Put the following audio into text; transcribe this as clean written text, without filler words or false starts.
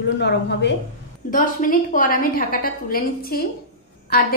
নরম হবে। 10 মিনিট পর আমি ঢাকাটা তুলে নিচ্ছি। আর